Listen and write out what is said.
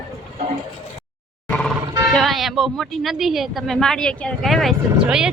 જો અહીંયા બહુ મોટી નદી છે, તમે માળીએ ક્યારેક આવ્યા હશો તો જોઈએ.